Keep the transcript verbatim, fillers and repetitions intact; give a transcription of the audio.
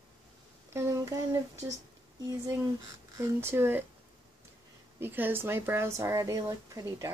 And I'm kind of just easing into it because my brows already look pretty dark.